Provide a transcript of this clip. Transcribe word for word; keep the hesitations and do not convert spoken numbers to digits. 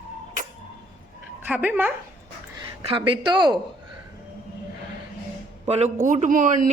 খাবে মা? খাবে তো? বলো গুড মর্নিং।